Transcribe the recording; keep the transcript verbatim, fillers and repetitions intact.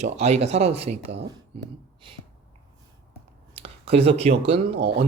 I가 사라졌으니까. 음. 그래서 기역은 어,